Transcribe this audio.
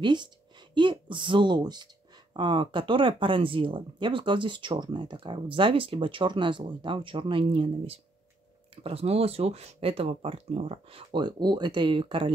И злость, которая пронзила. Я бы сказала, здесь черная такая вот зависть, либо черная злость, да, вот черная ненависть проснулась у этого партнера, ой, у этой королевы.